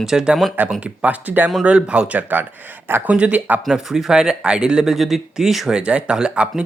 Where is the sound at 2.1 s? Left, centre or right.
Right.